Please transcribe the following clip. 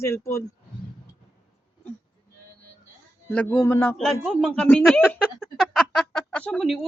Cellphone. Lago man ako eh. Lago man kami ni. Sa mo ni.